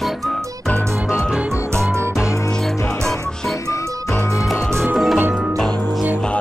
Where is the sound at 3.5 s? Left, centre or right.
Left.